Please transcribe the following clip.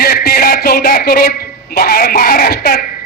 13-14 करोड महाराष्ट्रात.